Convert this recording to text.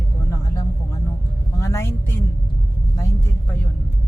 Hindi ko na alam kung ano. Mga 19. 19 pa yun.